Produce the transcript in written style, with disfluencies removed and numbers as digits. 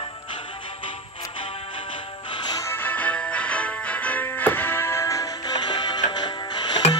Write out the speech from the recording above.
(no speech)